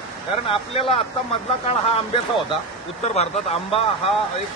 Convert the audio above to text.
कारण आपल्याला आत्ता मधला काळ हा आंब्याचा होता. उत्तर भारतात आंबा हा एक